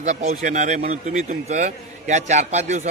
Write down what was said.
पाऊस येणार आहे, म्हणून तुम्ही तुमचं या 4-5 दिवसा.